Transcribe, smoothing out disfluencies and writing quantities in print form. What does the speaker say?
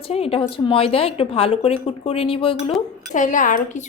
এটা হচ্ছে ময়দা, একটু ভালো করে কুট করে নিব এগুলো। চাইলে আরও কিছু।